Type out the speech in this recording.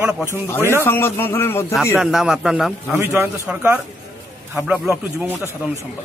আমরা পছন্দ করি না। সংবাদ মাধ্যমের মধ্যে আপনার নাম? আমি জয়ন্ত সরকার, হাবড়া ব্লক 2 যুব মোর্চা সাধারণ সম্পাদক।